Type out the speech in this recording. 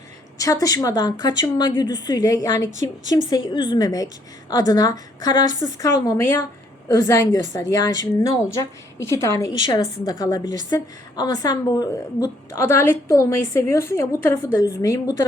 Çatışmadan kaçınma güdüsüyle, yani kimseyi üzmemek adına kararsız kalmamaya özen göster. Yani şimdi ne olacak? İki tane iş arasında kalabilirsin. Ama sen bu adaletli olmayı seviyorsun ya, bu tarafı da üzmeyin, bu tarafı